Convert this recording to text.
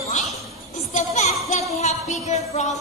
Is the fact that they have bigger front.